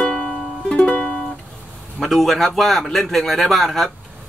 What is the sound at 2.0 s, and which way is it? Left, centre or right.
A man's voice, centre.